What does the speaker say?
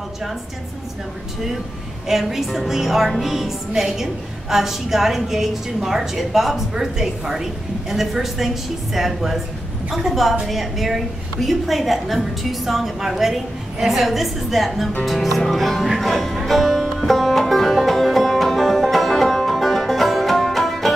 John Stinson's Number 2. And recently our niece, Megan, she got engaged in March at Bob's birthday party. And the first thing she said was, "Uncle Bob and Aunt Mary, will you play that number 2 song at my wedding?" And so this is that number 2 song.